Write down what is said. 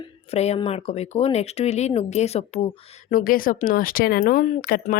Fry ಮಾಡ್ಕೋಬೇಕು. Next ಇಲ್ಲಿ ನುಗ್ಗೆ ಸೊಪ್ಪನ್ನು ಅಷ್ಟೇ ನಾನು ಕಟ್.